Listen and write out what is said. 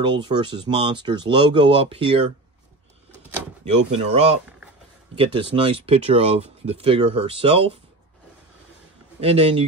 Turtles vs. Monsters logo up here. You open her up, you get this nice picture of the figure herself. And then you